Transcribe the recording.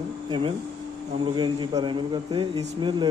ml, हम लोग mg पर ml करते हैं। इसमें।